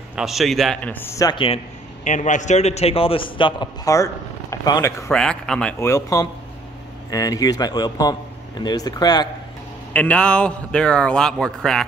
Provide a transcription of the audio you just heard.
I'll show you that in a second. And when I started to take all this stuff apart, I found a crack on my oil pump. And here's my oil pump, and there's the crack. And now there are a lot more cracks.